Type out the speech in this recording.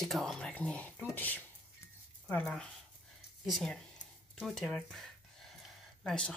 Ci kawam rek nii tuuti. Voilà, gis ngeen, tuuti rek lay soxla.